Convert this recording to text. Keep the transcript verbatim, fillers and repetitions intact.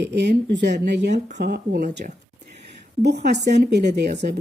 N üzərinə gəl K olacaq. Bu xassəni belə də yaza bilərik.